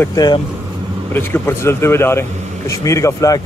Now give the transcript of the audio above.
सकते हैं हम ब्रिज के ऊपर से चलते हुए जा रहे हैं। कश्मीर का फ्लैग।